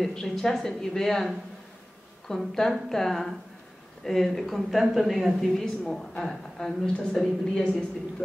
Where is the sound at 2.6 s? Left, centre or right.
Centre.